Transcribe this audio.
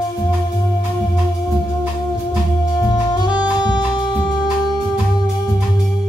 (no speech)